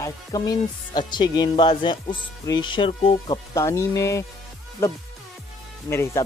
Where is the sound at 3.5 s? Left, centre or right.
Centre.